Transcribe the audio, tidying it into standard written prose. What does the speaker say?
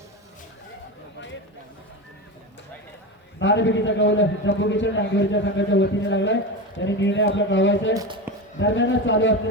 नाणेफेकीचा कौल जंबुकेश्वर डांगेवाडीच्या संघाच्या वतीने लागलाय. त्यांनी निर्णय आपला कळवायचा आहे. दरम्यान चालू असलेल्या.